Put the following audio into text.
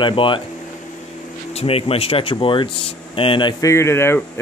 I bought to make my stretcher boards, and I figured it out.